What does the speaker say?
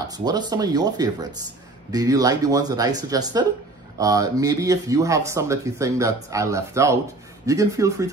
What are some of your favorites? Did you like the ones that I suggested? Maybe if you have some that you think that I left out, you can feel free.